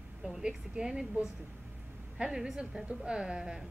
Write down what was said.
لو ال x كانت positive، هل ال result هتبقى؟